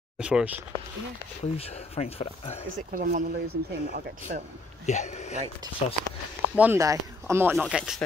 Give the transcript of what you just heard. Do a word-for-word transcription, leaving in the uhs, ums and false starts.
This for us. Yeah. Please, thanks for that. Is it because I'm on the losing team that I get to film? Yeah. Great. Sauce. One day I might not get to film.